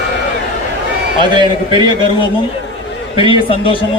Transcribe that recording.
அது எனக்கு பெரிய கர்வமும் பெரிய சந்தோஷமும்.